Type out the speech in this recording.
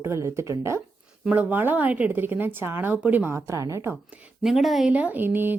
എടുത്തിട്ടുണ്ട്. നമ്മൾ വളമായിട്ട് എടുത്തിരിക്കുന്ന ചാണകപ്പൊടി മാത്രമാണ് കേട്ടോ. നിങ്ങളുടെ കയ്യിൽ ഇനി